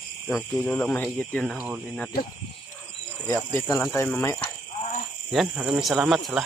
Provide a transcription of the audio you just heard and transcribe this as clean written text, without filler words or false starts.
2 kilo lang mahigit yun nahuli natin. Kaya update na lang tayo mamaya. Yan, maraming salamat sa lahat.